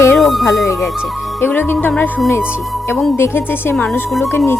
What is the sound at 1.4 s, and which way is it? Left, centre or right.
Speech, left.